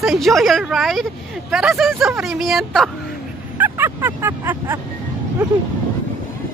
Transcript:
Enjoy el ride, pero es un sufrimiento.